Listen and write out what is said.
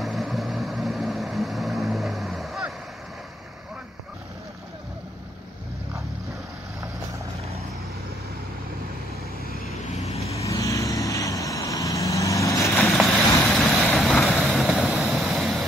(no speech)